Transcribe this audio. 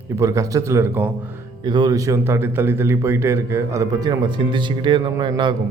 இப்போ ஒரு கஷ்டத்தில் இருக்கோம், ஏதோ ஒரு விஷயம் தள்ளி தள்ளி தள்ளி போய்கிட்டே இருக்குது. அதை பற்றி நம்ம சிந்திச்சுக்கிட்டே இருந்தோம்னா என்ன ஆகும்?